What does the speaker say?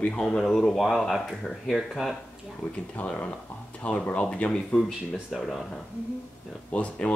Be home in a little while after her haircut. Yeah. We can tell her about all the yummy food she missed out on, huh? Mm-hmm. Yeah. We'll